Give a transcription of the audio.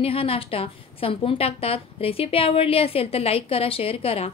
हा नाश्ता संपवून टाकतात. रेसिपी आवडली असेल तर लाईक करा, शेअर करा.